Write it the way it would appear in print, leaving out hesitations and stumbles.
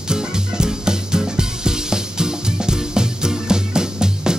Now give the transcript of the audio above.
(no speech)